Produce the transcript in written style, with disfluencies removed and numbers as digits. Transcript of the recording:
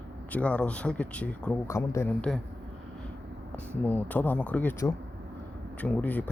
지가 알아서 살겠지. 그러고 가면 되는데 뭐 저도 아마 그러겠죠. 지금 우리 집.